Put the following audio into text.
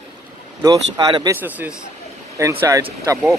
Those are the businesses inside Tabokoto.